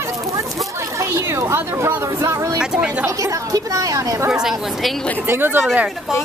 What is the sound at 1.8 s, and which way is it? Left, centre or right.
Speech, right.